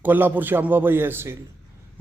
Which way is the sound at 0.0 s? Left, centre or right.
Right.